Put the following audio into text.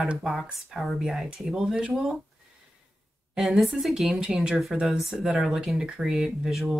Out-of-box PowerBI table visual. And this is a game changer for those that are looking to create visual